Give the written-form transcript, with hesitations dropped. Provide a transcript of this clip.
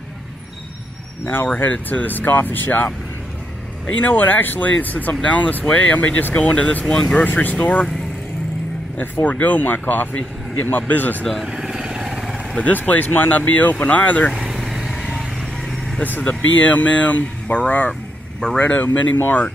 Now we're headed to this coffee shop. And you know what, actually, since I'm down this way, I may just go into this one grocery store and forego my coffee and get my business done. But this place might not be open either. This is the BMM Barreto Mini Mart.